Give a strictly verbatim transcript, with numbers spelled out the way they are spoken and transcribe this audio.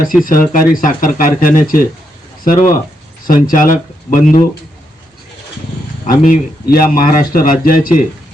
सहकारी साखर कारखान्याचे सर्व संचालक बंधू, आम्ही या महाराष्ट्र राज्याचे.